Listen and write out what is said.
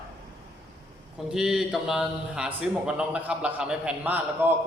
คนที่กำลังหาซื้อหมวกกันน็อกนะครับ ราคาไม่แพงมากแล้วก็